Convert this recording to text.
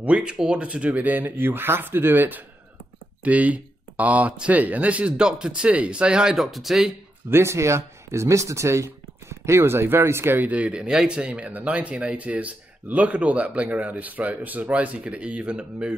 Which order to do it in, you have to do it DRT. And this is Dr. T. Say hi, Dr. T. This here is Mr. T. He was a very scary dude in the A-Team in the 1980s. Look at all that bling around his throat. I was surprised he could even move.